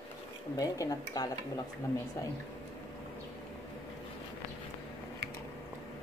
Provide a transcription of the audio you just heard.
Ano ba yan? Kinakalat mo lang sa lamesa eh.